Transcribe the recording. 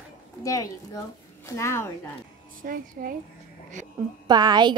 There you go. Now we're done. It's nice, right? Bye.